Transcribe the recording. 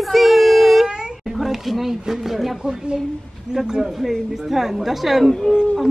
See? Complain. Complain this time. Shem.